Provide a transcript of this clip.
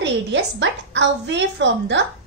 Radius but away from the